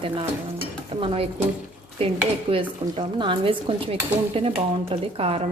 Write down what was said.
తినాలి. మనం ఎక్కువ తింటే ఎక్కువ వేసుకుంటాం. నాన్ వెజ్ కొంచెం ఎక్కువ ఉంటేనే బాగుంటుంది కారం.